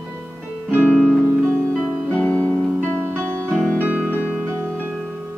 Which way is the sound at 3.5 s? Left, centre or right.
Centre.